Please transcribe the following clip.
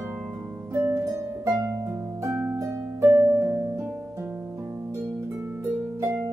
(no speech)